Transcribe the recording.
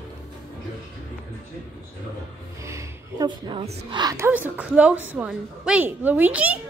Nothing else. That was a close one. Wait, Luigi?